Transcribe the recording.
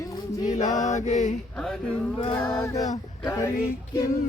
നെഞ്ചിലാകെ അനുരാഗ കരിക്കിൻ.